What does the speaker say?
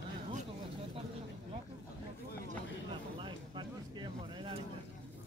Подписка ham bor.